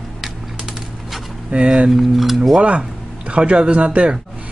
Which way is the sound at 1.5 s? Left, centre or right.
Right.